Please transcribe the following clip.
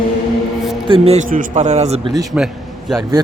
W tym miejscu już parę razy byliśmy. Jak wiecie.